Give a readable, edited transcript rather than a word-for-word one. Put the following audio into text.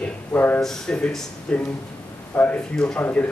Whereas if it's been, if you're trying to get it